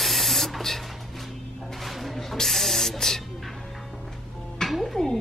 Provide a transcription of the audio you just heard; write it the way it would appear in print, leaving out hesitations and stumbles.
Psst. Psst.